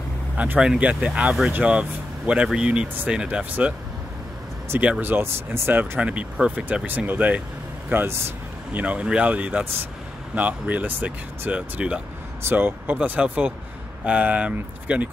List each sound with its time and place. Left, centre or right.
0.6 s speech: centre
4.7 s speech: centre
5.0 s speech: right
5.9 s speech: centre
8.7 s speech: centre